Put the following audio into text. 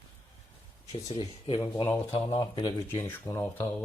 Keçirik evin qonaq otağına. Belə bir geniş qonaq otağı var.